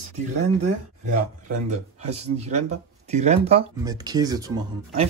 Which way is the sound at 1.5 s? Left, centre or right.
Centre.